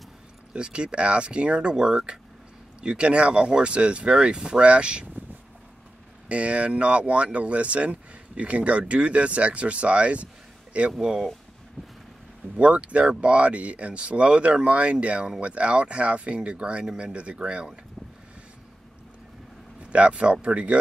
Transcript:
Just keep asking her to work. You can have a horse that is very fresh and not wanting to listen. You can go do this exercise. It will work their body and slow their mind down without having to grind them into the ground. That felt pretty good.